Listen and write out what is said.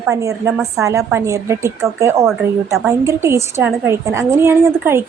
പനീറിന്റെ masala, പനീറിന്റെ ടിക്കൊക്കെ order ചെയ്യും കേട്ടോ. ഭയങ്കര ടേസ്റ്റാണ് കഴിക്കാൻ. അങ്ങനെയാണ് ഞാനത് കഴിക്കുന്നത്.